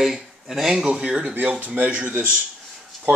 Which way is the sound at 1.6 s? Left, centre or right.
Right.